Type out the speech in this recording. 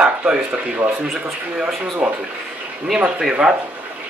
Tak, to jest to piwo, z tym, że kosztuje 8 zł. Nie ma tutaj wad.